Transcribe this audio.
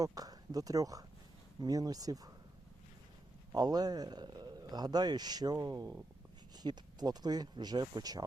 До 3 мінусів. Але гадаю, що хід плотви вже почав.